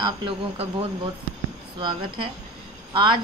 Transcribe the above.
आप लोगों का बहुत बहुत स्वागत है। आज।